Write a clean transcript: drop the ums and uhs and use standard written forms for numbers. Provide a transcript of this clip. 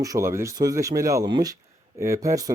Olabilir. Sözleşmeli alınmış personel.